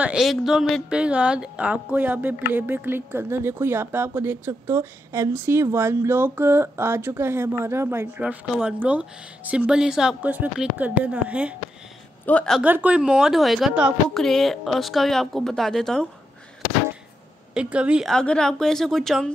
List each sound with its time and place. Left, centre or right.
0.2 s speech: centre
0.8 s speech: centre; by 8.1 s right
8.2 s a woman's voice: centre
10.2 s a woman's voice: right
12.3 s speech: left
12.6 s a woman's voice: right; by 16.1 s centre
17.6 s a woman's voice: centre
18.0 s speech: centre